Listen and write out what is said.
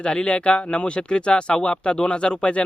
झालेली आहे का? नमो शेतकरीचा सहावा हप्ता 2000 रुपयाचा.